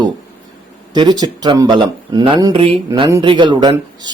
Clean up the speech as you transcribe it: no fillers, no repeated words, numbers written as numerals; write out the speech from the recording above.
திருச்சிற்றம்பலம். நன்றி நன்றிகளுடன்.